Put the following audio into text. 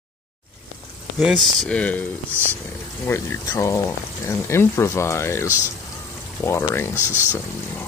This is what you call an improvised watering system.